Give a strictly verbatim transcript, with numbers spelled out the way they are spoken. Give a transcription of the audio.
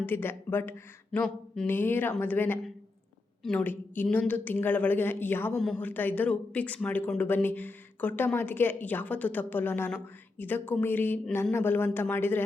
ಅಂತಿದ್ದೆ, but no, ನೇರ ಮದುವೆನೇ. ನೋಡಿ, ಇನ್ನೊಂದು ತಿಂಗಳ ಒಳಗೆ ಯಾವ ಮುಹೂರ್ತ ಇದ್ದರೂ ಫಿಕ್ಸ್ ಮಾಡಿಕೊಂಡು ಬನ್ನಿ. ಕೊಟ್ಟ ಮಾತಿಗೆ ಯಾವತ್ತೂ ತಪ್ಪಲ್ಲ ನಾನು. ಇದಕ್ಕೂ ಮೀರಿ ನನ್ನ ಬಲವಂತ ಮಾಡಿದರೆ.